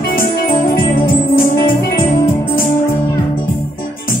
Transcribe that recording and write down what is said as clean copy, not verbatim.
(no speech)